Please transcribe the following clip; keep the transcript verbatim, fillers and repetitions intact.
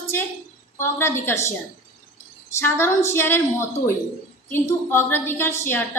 হচ্ছে অগ্রাধিকার শেয়ার। সাধারণ শেয়ারের মতোই, কিন্তু অগ্রাধিকার শেয়ারটা।